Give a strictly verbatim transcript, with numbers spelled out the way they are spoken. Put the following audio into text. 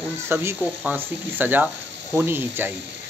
उन सभी को फांसी की सज़ा होनी ही चाहिए।